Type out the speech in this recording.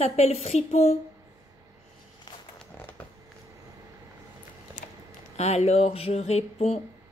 S'appelle Fripon. Alors je réponds.